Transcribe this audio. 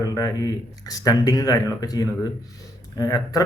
ഈ സ്റ്റണ്ടിങ് കാര്യങ്ങളൊക്കെ ചെയ്യുന്നത് എത്ര.